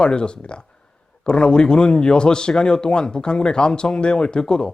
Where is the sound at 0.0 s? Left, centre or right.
Centre.